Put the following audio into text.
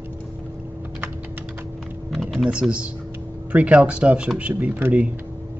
And this is pre-calc stuff, so it should be pretty